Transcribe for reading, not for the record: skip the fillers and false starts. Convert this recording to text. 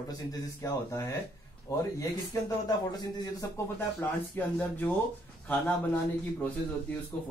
Photosynthesis क्या होता है और ये किसके अंदर होता है फोटोसिंथेसिस, ये तो सबको पता है। प्लांट्स के अंदर जो खाना बनाने की प्रोसेस होती है उसको।